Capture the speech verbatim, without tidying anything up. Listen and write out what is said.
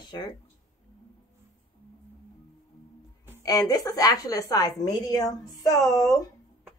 Shirt. And this is actually a size medium, so